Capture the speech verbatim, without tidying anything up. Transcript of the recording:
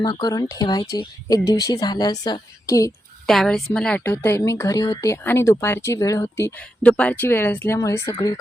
करून ठेवायचे. एक दिवशी झालं असं की त्यावेळेस मला आठवतं आहे, मी घरी होते आणि दुपारची वेळ होती. दुपारची वेळ असल्यामुळे सगळी.